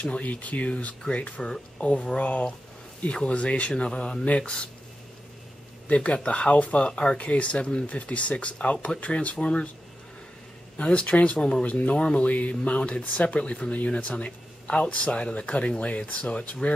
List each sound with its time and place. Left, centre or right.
0.0 s speech: left
5.9 s speech: left
10.8 s speech: left
11.9 s speech: centre